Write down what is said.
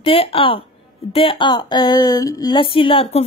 D A, la syllabe.